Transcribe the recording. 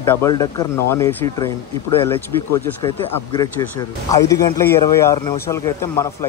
Double decker non AC train ఇప్పుడు LHB coaches కి అయితే అప్గ్రేడ్ చేశారు. 5 గంటల 26 నిమిషాలకైతే మన ఫ్లైట్.